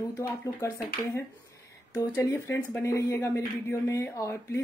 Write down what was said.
तो आप लोग कर सकते हैं। तो चलिए फ्रेंड्स, बने रहिएगा मेरे वीडियो में और प्लीज़।